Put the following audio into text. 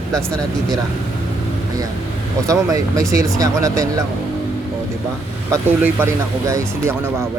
Plus na natitira. Ayan. O, sama may sales nga ako na 10 lang. O, di ba? Patuloy pa rin ako, guys. Hindi ako nawawala.